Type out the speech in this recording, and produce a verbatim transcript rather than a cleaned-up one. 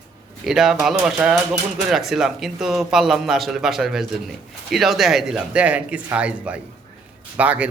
এটা ভালোবাসা গোপন করে রাখছিলাম, কিন্তু পারলাম না আসলে বাসার ভাইয়ের জন্যে। এটাও দেখাই দিলাম। দেখেন কি সাইজ ভাই, বাঘের।